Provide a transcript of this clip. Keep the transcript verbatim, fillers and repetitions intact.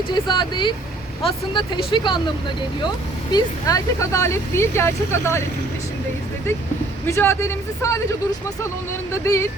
Ceza değil, aslında teşvik anlamına geliyor. Biz erkek adalet değil, gerçek adaletin peşindeyiz dedik. Mücadelemizi sadece duruşma salonlarında değil,